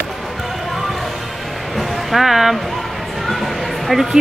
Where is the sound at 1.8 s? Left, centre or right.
Centre.